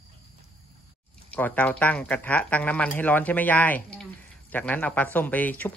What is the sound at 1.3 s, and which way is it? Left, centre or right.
Speech, centre.